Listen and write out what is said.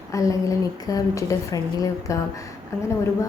അല്ലെങ്കിൽ നിക്കാബ് ഇട്ടിട്ട് ഫ്രണ്ടിൽ വെക്കാം. അങ്ങനെ ഒരുപാട്.